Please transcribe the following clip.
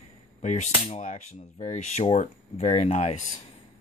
But your single action is very short, very nice.